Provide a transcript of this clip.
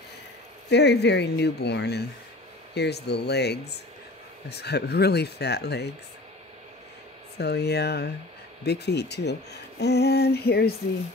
Very, very newborn. And here's the legs. It's got really fat legs. So yeah, big feet too. And here's the